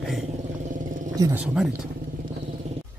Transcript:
Hey, tiene su mérito.